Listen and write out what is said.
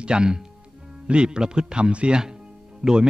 จันทร์ รีบประพฤติธรรมเสีย โดยไม่